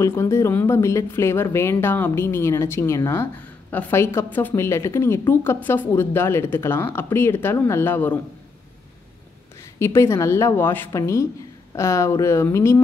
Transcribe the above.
உங்களுக்கு வந்து ரொம்ப மில்லட் ஃப்ளேவர் வேண்டாம் அப்படின்னு நீங்கள் நினச்சிங்கன்னா 5 கப்ஸ் ஆஃப் மில்லட்டுக்கு நீங்கள் 2 கப்ஸ் ஆஃப் உருத் தால் எடுத்துக்கலாம். அப்படி எடுத்தாலும் நல்லா வரும். இப்போ இதை நல்லா வாஷ் பண்ணி ஒரு மினிமம்